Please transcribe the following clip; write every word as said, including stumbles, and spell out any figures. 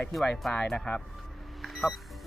ที่ Wi-Fi นะครับ เข้า